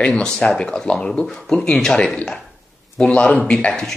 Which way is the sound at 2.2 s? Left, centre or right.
Centre.